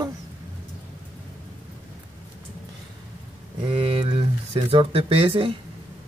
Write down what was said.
El sensor TPS.